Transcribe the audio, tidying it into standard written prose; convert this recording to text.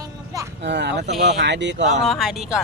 อันนั้นต้องรอหายดีก่อน ต้องรอหายดีก่อน